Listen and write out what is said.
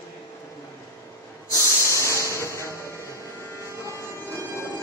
(no speech)